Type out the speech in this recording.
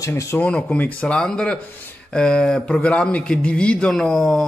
Ce ne sono come Xrandr, programmi che dividono